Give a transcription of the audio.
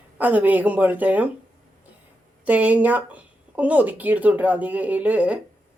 അത് വേകുമ്പോഴത്തേനും തേങ്ങ ഒന്ന് ഒതുക്കിയെടുത്തോണ്ട് അതിൽ.